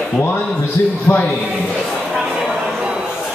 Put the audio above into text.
1, resume fighting.